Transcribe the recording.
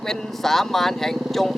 เป็นสามานแห่งจง